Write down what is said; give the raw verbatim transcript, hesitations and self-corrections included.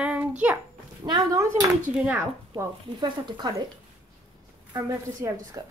And yeah, now the only thing we need to do now, well, we first have to cut it, and we have to see how this goes.